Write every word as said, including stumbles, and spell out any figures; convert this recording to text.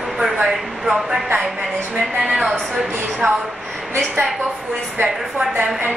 To provide proper time management and, and also teach how which type of food is better for them and.